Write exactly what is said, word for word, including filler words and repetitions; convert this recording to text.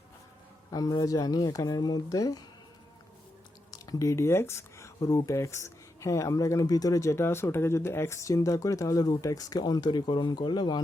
আমরা জানি এখানের মধ্যে ddx root x. হ্যাঁ, আমরা এখানে ভিতরে যেটা আছে ওটাকে যদি এক্স চিন্তা করি, তাহলে রুট এক্সকে অন্তরীকরণ করলে ওয়ান।